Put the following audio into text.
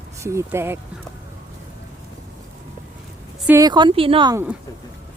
ฉี่แตก สี่คนพี่น้อง